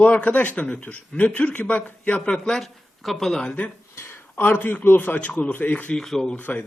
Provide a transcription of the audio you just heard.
Bu arkadaş da nötr. Nötr ki bak yapraklar kapalı halde. Artı yüklü olsa açık olursa, eksi yüklü olsaydı.